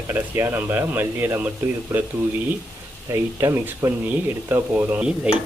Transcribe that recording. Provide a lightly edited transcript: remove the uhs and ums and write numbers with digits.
கடைசியாக நம்ம மல்லி இலை மட்டும் இது கூட தூவி லைட்டாக மிக்ஸ் பண்ணி எடுத்தால் போதும்.